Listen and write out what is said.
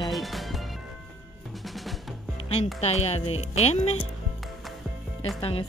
Hay en talla de M. Están.